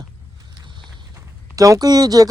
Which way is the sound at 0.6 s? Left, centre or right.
Right.